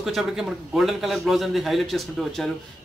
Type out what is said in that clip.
వచ్చేప్పటికి మనకి golden colour blouse అనేది హైలైట్ చేసుకుంటూ వచ్చారు.